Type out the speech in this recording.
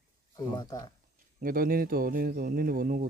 Ang ma ta. Hwnkhe to nini bo nugo.